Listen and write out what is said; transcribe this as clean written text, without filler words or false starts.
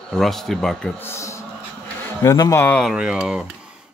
Rusty buckets. And the Mario.